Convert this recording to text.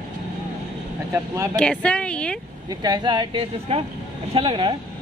अच्छा, तुम्हारे पास कैसा है ये? ये कैसा है टेस्ट इसका? अच्छा लग रहा है।